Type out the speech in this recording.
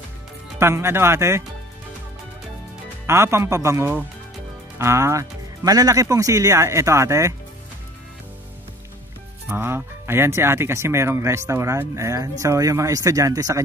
Pang ano ate? Ah, pampabango. Ah, malalaki pong sili ito ate. Ah, ayan si ate kasi merong restaurant. Ayan. So yung mga estudyante sa kanya.